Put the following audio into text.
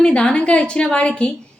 దానంగా ఇచ్చిన వాడికి.